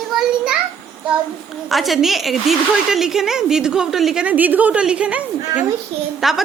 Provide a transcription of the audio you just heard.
বললি না। আচ্ছা, নিয়ে দীর্ঘইটা লিখে নে, দীর্ঘটা লিখে নে, দীর্ঘটা লিখে নে। আমি তারপর।